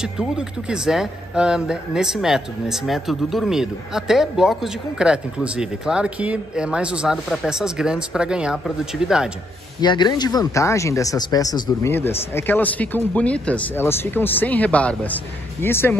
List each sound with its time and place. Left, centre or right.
0.0 s speech: centre
9.8 s speech: centre